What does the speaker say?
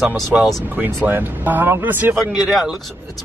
Summer swells in Queensland. I'm gonna see if I can get out. It's